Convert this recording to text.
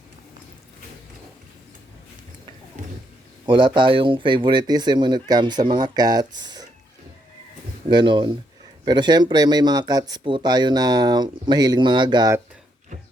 Wala tayong favoritism when it comes sa mga cats. Ganon. Pero syempre, may mga cats po tayo na mahiling mga gat.